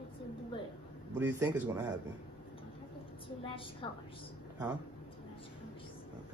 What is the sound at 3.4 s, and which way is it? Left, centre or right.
Speech, centre.